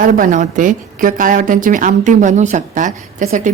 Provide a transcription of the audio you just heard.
बनवते किंवा काळ्या वाटाण्याची मी आमटी बनवू शकता. त्यासाठी.